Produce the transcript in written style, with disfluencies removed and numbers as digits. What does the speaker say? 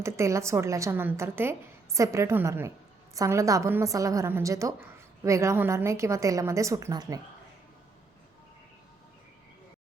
ते तेलात सोडल्याच्या नंतर ते सेपरेट होणार नाही. चांगलं दाबून मसाला भरा म्हणजे तो वेगळा होणार नाही किंवा तेलामध्ये सुटणार नाही.